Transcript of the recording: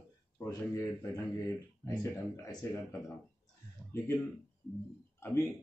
रोशन gate, Paithan gate, ऐसे ढंग का था। लेकिन अभी।